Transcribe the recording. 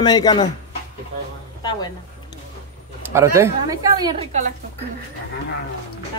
Mexicana. Está buena. ¿Para usted? A mí está bien rica la comida.